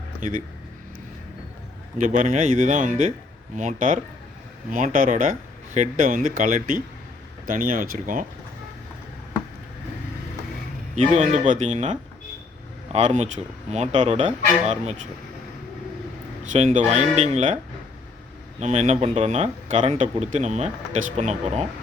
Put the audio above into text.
இது இங்கே பாருங்கள், இதுதான் வந்து மோட்டாரோட ஹெட்டை வந்து கழட்டி தனியாக வச்சுருக்கோம். இது வந்து பார்த்திங்கன்னா ஆர்மச்சூர், மோட்டாரோட ஆர்மச்சூர். ஸோ இந்த வைண்டிங்கில் நம்ம என்ன பண்ணுறோன்னா கரண்ட்டை கொடுத்து நம்ம டெஸ்ட் பண்ண போகிறோம்.